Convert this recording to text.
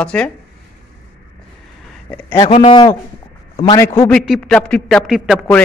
আছে এখনো, মানে খুবই টিপটাপ টিপটাপ টিপটাপ করে।